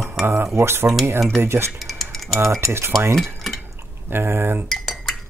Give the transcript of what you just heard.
Works for me, and they just taste fine. And